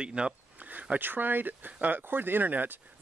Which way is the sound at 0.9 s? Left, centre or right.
Right.